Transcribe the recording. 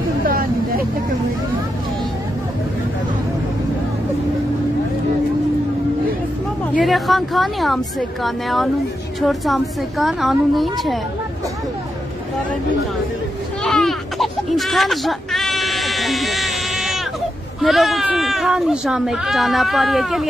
Երեխան քանի ամսեկան է, անուն 4 ամսեկան, անունը ի՞նչ է։ Ինչքան ներողություն, քանի ժամ եք ճանապարհ եկել։